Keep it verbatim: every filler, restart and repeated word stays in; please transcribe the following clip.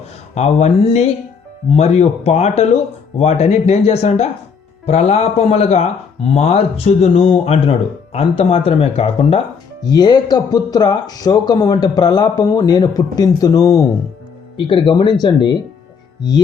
అవన్నీ మరియు పాటలు వాటన్నిటిని ఏం చేస్తానంట? ప్రలాపములుగా మార్చుదును అంటున్నాడు. అంత మాత్రమే కాకుండా ఏకపుత్ర శోకము వంటి ప్రలాపము నేను పుట్టింతును. ఇక్కడ గమనించండి.